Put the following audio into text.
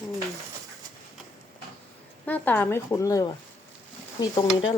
หน้าตาไม่คุ้นเลยว่ะ มีตรงนี้ด้วย